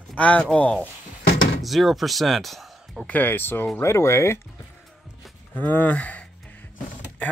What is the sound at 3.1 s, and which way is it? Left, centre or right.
Speech, left.